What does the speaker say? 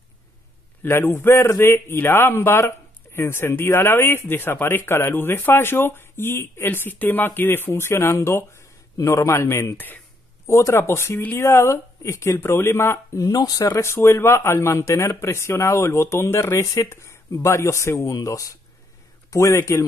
La luz verde y la ámbar encendida a la vez, desaparezca la luz de fallo y el sistema quede funcionando normalmente. Otra posibilidad es que el problema no se resuelva al mantener presionado el botón de reset varios segundos. Puede que el